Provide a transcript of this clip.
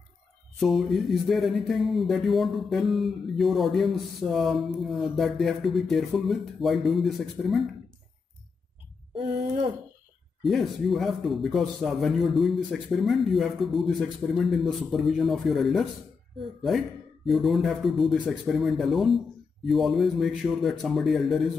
So is there anything that you want to tell your audience that they have to be careful with while doing this experiment? No. Yes, you have to, because when you are doing this experiment, you have to do this experiment in the supervision of your elders, right? You don't have to do this experiment alone. You always make sure that somebody elder is